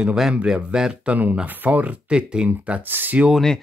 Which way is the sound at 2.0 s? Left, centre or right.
Centre.